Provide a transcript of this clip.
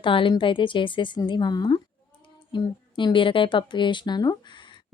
తాలింపు అయితే చేసేసింది మా అమ్మ. నేను బీరకాయ పప్పు చేసినాను.